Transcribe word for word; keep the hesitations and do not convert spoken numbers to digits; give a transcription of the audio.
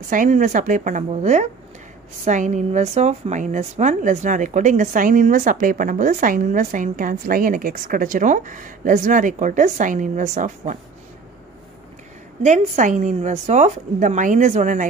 Sine inverse apply பண்ணும்போது sine inverse of minus one less or equal, இங்கே sine inverse apply பண்ணும்போது sine inverse sign cancel ஆகி எனக்கு X கிடச்சிரும், less or equal to sine inverse of one. Then sine inverse of இந்த minus ஒன்னை நான்.